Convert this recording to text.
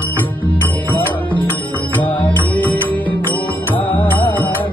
देवाचे.